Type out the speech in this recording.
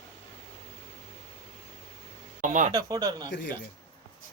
ஆமா. ஃபோட்டோ இருக்கு.